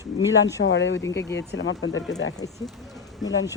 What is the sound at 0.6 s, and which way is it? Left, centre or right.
Speech, left.